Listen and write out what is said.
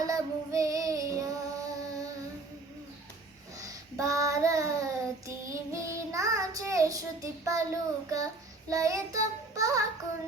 వేయ. భారతి వీణాచే శృతి పలుక లయ తప్పకుండా.